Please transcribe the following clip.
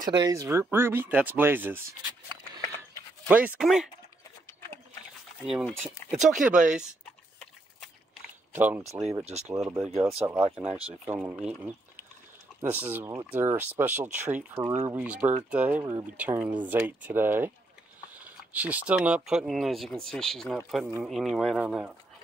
Today's Ruby, that's Blaze's. Blaze, come here. It's okay, Blaze. Told him to leave it just a little bit ago so I can actually film them eating. This is their special treat for Ruby's birthday. Ruby turns 8 today. She's still not putting, as you can see, she's not putting any weight on that.